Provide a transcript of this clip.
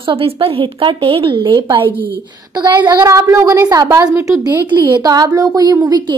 Office पर hit का tag ले पाएगी। तो गाइज अगर आप लोगों ने शाबाश मिट्ठू देख ली है तो आप लोगों को ये मूवी।